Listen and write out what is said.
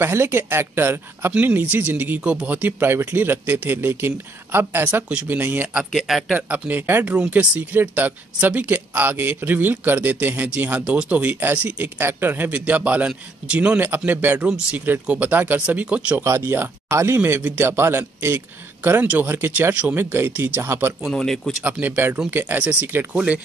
पहले के एक्टर अपनी निजी जिंदगी को बहुत ही प्राइवेटली रखते थे, लेकिन अब ऐसा कुछ भी नहीं है। अब के एक्टर अपने बेडरूम के सीक्रेट तक सभी के आगे रिवील कर देते हैं। जी हाँ दोस्तों, ही ऐसी एक एक्टर है विद्या बालन, जिन्होंने अपने बेडरूम सीक्रेट को बताकर सभी को चौंका दिया। हाल ही में विद्या बालन एक करण जौहर के चैट शो में गई थी, जहां पर उन्होंने कुछ अपने बेडरूम के ऐसे सीक्रेट खोले।